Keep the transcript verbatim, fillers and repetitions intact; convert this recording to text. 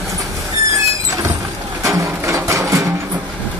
(no speech)